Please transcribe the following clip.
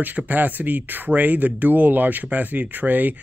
Capacity tray, the dual large capacity tray.